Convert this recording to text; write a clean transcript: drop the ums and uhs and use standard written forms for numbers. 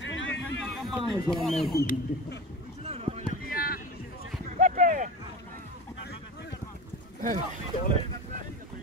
Peppe!